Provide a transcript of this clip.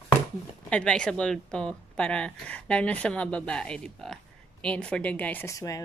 Advisable to para lalo na sa mga babae, di ba? And for the guys as well.